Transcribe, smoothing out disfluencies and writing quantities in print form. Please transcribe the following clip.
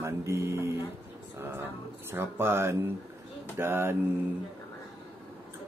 Mandi, sarapan dan.